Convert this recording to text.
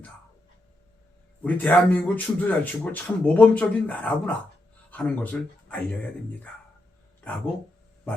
우리 대한민국 춤도 잘 추고 참 모범적인 나라구나 하는 것을 알려야 됩니다. 라고.